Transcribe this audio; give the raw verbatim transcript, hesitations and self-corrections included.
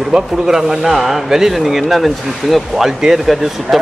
ரூபா கொடுக்குறாங்கன்னா வெளியில் நீங்கள் என்ன நினச்சிருப்பீங்க, குவாலிட்டியே இருக்காது, சுத்தம்.